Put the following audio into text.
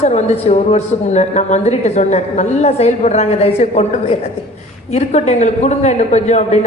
வந்துச்சு ஒரு வருஷத்துக்கு முன்னே. நான் மந்திரிட்ட சொன்னேன், நல்லா செயல்படுறாங்க, தயவுசெய்து கொண்டு போயிடாது, இருக்கட்டும், எங்களுக்கு கொடுங்க இன்னும் கொஞ்சம் அப்படின்னு.